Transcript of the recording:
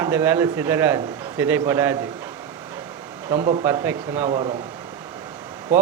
அந்த வேலை சிதறாது, சிதைப்படாது, ரொம்ப பர்ஃபெக்ஷனாக வரும்.